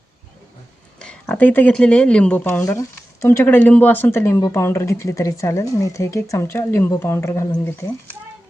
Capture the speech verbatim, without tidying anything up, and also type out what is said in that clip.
आता इथं घेतलेले लिंबू पावडर. तुमच्याकडे लिंबू असेल तर लिंबू पावडर घेतली तरी चालेल. मी इथे एक एक चमचा लिंबू पावडर घालून घेते.